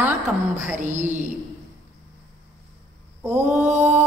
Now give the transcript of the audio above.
Shakambari.